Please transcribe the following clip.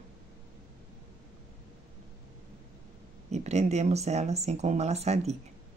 E prendemos ela assim com uma laçadinha.